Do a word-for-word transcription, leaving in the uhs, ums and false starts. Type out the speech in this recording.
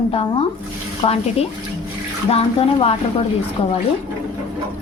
ఉంటామో క్వాంటిటీ, దాంతోనే వాటర్ కూడా తీసుకోవాలి.